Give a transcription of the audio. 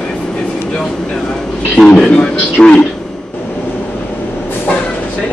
If you don't, then I will. Keenan Street. Say.